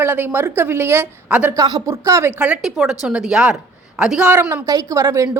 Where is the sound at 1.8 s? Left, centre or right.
Right.